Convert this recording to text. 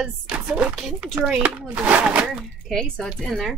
So it can drain with the water. Okay, so it's in there.